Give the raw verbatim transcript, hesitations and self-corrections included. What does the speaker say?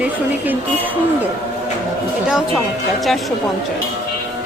ভীষণই কিন্তু সুন্দর, এটাও চমৎকার, চারশো পঞ্চাশ।